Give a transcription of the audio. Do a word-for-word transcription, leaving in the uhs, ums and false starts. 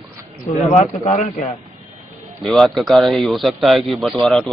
तो विवाद का कारण क्या है? विवाद का कारण यही हो सकता है कि बंटवारा।